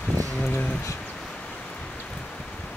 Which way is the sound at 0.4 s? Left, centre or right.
Left.